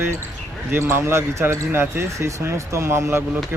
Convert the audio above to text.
যে মামলা বিচারাধীন আছে সেই সমস্ত মামলাগুলোকে।